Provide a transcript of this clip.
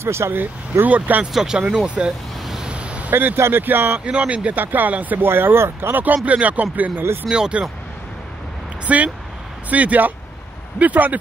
Especially the road construction, you know, say, anytime you can, you know what I mean, get a call and say, boy, I work. I don't complain, I complain now. Listen me out, you know. See? See it here? Different.